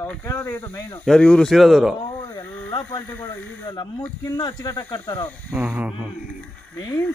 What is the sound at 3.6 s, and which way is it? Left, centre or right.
Speech, left.